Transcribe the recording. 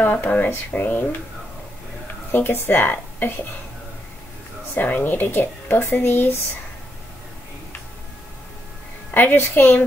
Up on my screen. I think it's that. Okay. So I need to get both of these. I just came